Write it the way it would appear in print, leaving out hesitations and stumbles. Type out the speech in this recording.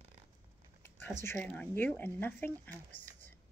Concentrating on you and nothing else.